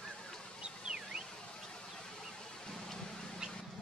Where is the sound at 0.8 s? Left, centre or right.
Centre.